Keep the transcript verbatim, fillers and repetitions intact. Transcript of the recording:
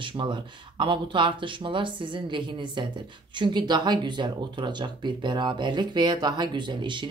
Tartışmalar. Ama bu tartışmalar sizin lehinizedir. Çünkü daha güzel oturacak bir beraberlik veya daha güzel işin.